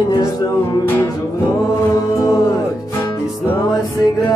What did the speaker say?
Что увижу вновь и снова сыграю.